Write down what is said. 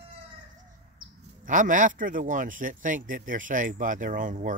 I'm after the ones that think that they're saved by their own works.